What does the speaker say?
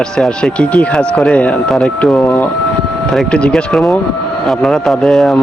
আসছে আর সে কি কি কাজ করে তার একটু জিজ্ঞেস করবো। আপনারা তাদের।